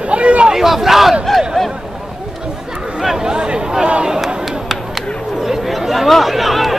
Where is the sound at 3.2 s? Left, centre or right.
Right.